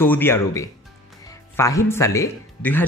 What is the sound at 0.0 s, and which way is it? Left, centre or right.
Speech, centre.